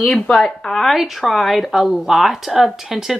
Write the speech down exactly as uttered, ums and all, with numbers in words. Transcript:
But I tried a lot of tinted